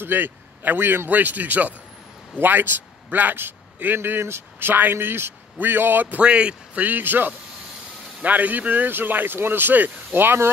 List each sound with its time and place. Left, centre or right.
0.0 s a man's voice: right
6.2 s a man's voice: centre; by 10.5 s right